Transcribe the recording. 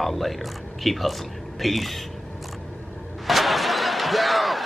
Later. Keep hustling. Peace. Yeah.